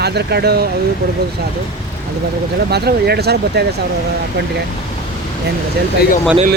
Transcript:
Aadhaar card ಅವು ಇವು ಕೊಡ್ಬೋದು ಸರ್. ಅದು ಮಾತ್ರ ಗೊತ್ತಿಲ್ಲ. ಮಾತ್ರ 2000 ಬರ್ತಾಯಿದೆ ಸರ್ ಅವ್ರ ಅಕೌಂಟ್ಗೆ. ಏನಿಲ್ಲ, ಹೆಲ್ಪ್. ಈಗ ಮನೇಲಿ.